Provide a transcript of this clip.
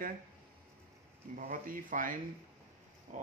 है, बहुत ही फाइन।